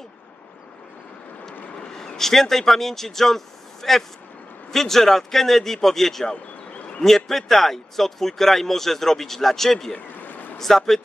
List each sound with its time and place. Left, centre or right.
2.0 s speech: centre
9.9 s stream: left